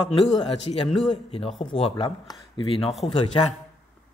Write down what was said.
Bác nữ, chị em nữ ấy, thì nó không phù hợp lắm, bởi vì nó không thời trang.